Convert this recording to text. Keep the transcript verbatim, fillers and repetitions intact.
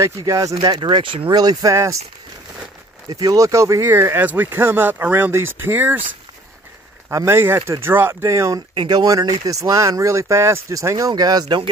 Take you guys in that direction really fast. If you look over here, as we come up around these piers, I may have to drop down and go underneath this line really fast. Just hang on, guys. Don't get